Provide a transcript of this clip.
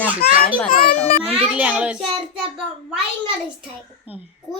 അഭിപ്രായം പറയാം കേട്ടോ. മുന്തിരിയിൽ ഞങ്ങൾ ചേർത്തപ്പോ ഭയങ്കര ഇഷ്ടമായി.